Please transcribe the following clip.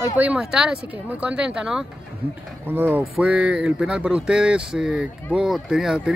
Hoy pudimos estar, así que muy contenta, ¿no? Cuando fue el penal para ustedes, vos tenías